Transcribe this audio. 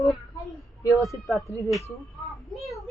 વ્યવસ્થિત પાથરી દઈશું.